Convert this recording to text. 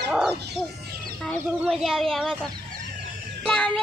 બહુ મજા આવી હવે તો.